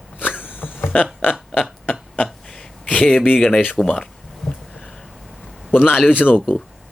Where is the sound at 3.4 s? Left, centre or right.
Centre.